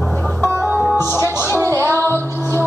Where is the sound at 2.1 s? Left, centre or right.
Left.